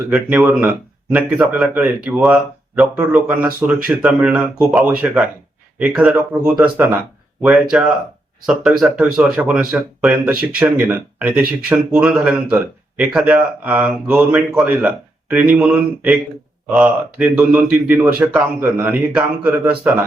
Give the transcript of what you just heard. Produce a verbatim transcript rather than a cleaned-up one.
घटनेवरनं नक्कीच आपल्याला कळेल की बाबा डॉक्टर लोकांना सुरक्षितता मिळणं खूप आवश्यक आहे. एखादा डॉक्टर होत असताना वयाच्या सत्तावीस अठ्ठावीस वर्षापर्यंत पर्यंत शिक्षण घेणं आणि ते शिक्षण पूर्ण झाल्यानंतर एखाद्या गव्हर्नमेंट कॉलेजला ट्रेनिंग म्हणून एक अ, ते दोन दोन तीन तीन वर्ष काम करणं आणि हे काम करत असताना.